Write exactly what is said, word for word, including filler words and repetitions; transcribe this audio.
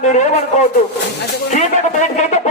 మీరు ఏమనుకోవద్దు. గీతకు బయటకైతే.